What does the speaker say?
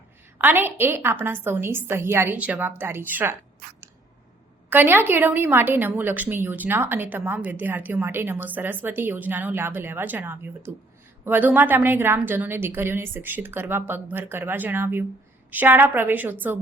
અને એ આપણા સૌની સહિયારી જવાબદારી છે. કન્યા કેળવણી માટે નમો લક્ષ્મી યોજના અને તમામ વિદ્યાર્થીઓ માટે નમો સરસ્વતી યોજનાનો લાભ લેવા જણાવ્યું હતું. વધુમાં તેમણે ગ્રામજનોને દીકરીઓને શિક્ષિત કરવા પગભર કરવા જણાવ્યું. શાળા પ્રવેશોત્સવ.